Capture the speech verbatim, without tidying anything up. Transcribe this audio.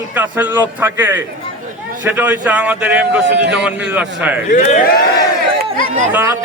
কাছের লোক থাকে, সেটা হচ্ছে আমাদের এম রশিদুজ্জামান মিল্লাত সাহেব। তার।